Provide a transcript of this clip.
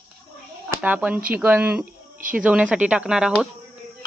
आता आपण चिकन शिजवण्यासाठी टाकणार आहोत.